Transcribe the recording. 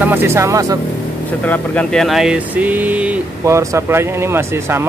Masih sama setelah pergantian IC, power supply-nya ini masih sama.